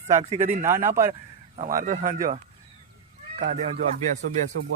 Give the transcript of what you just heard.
સાક્ષી કદી ના ના પાડે. અમારે તો હા જો કાદે જો બેસો બેસો.